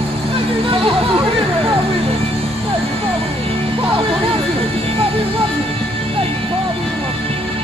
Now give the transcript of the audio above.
Thank you, Bob Weaver. Bob Weaver. Thank you, Bob Weaver. Bob Weaver loves you. Bob Weaver loves you. Thank you, Bob Weaver loves you.